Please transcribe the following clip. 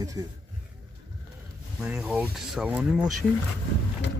Мани ҳолати салони мошин.